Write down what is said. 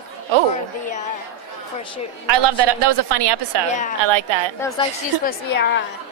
Oh. For shoot. I love that. That was a funny episode. Yeah. I like that. That was like she's supposed to be our.